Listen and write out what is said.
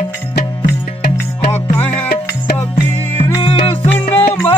और कहे कबीर सुन।